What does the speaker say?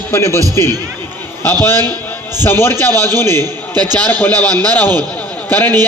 पणे बसतील. आपण समोरच्या बाजूने त्या चार खोल्या बांधणार आहोत, कारण.